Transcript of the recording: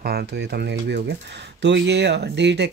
हाँ, तो ये थंबनेल भी हो गया। तो ये डिजिटेक।